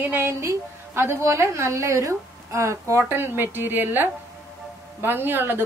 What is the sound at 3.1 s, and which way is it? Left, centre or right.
Speech, right.